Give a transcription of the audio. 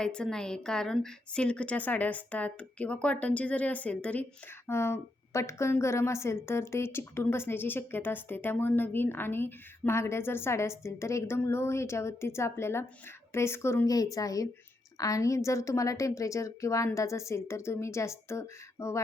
नाही आहे, कारण सिल्कच्या साड्या असतात किंवा कॉटनची जरी असेल तरी पटकन गरम असेल तर ते चिकटून बसण्याची शक्यता असते. त्यामुळे नवीन आणि महागड्या जर साड्या असतील तर एकदम लो ह्याच्यावरतीच आपल्याला प्रेस करून घ्यायचं आहे. आणि जर तुम्हाला टेम्परेचर किंवा अंदाज असेल तर तुम्ही जास्त.